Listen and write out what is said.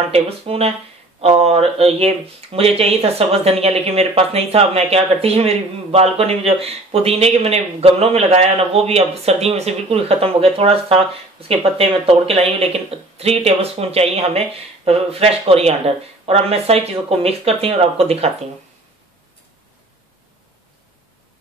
Table spoon है। और ये मुझे चाहिए था सब्ज़ धनिया, लेकिन मेरे पास नहीं था। मैं क्या करती हूँ, मेरी बालकनी में जो पुदीने के मैंने गमलों में लगाया ना, वो भी अब सर्दियों में से बिल्कुल ख़त्म हो गया। थोड़ा सा था, उसके पत्ते मैं तोड़ के लाई हूँ, लेकिन 3 टेबल स्पून चाहिए हमें फ्रेश कोरिएंडर। और अब मैं सारी चीज़ों को मिक्स करती हूँ और आपको दिखाती हूँ।